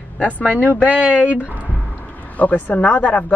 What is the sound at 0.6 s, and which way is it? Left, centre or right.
Speech, left.